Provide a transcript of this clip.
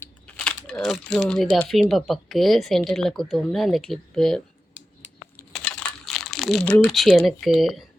அப்புறம் இது அஃப்ரீன் பாப்பாக்கு சென்டரில் குத்துவோம்ல அந்த கிளிப்பு. ப்ரூச் எனக்கு.